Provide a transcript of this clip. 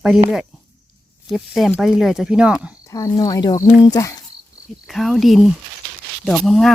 ไปเรื่อยๆ เก็บแต้มไปเรื่อยๆจ้ะพี่น้อง ถ่านน้อยดอกหนึ่งจ้ะ เห็ดขาวดิน ดอกงา